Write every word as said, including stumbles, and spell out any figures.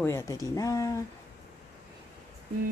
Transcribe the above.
보여드리나? 음.